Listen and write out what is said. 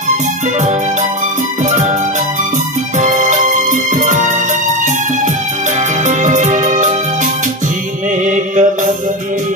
जीने का रंगीन।